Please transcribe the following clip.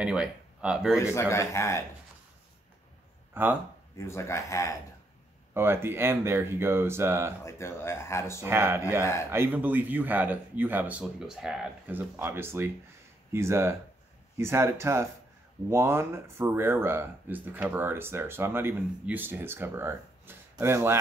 Anyway, very good cover. Like I had. Huh? He was like, I had. Oh, at the end there, he goes, like I had a soul. Had, yeah. Had. I even believe you have a soul. He goes, had, because obviously he's had it tough. Juan Ferreyra is the cover artist there, so I'm not even used to his cover art. And then last.